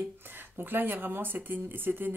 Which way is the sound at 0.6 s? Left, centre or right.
Right.